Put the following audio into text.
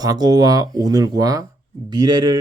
과거와 오늘과 미래를.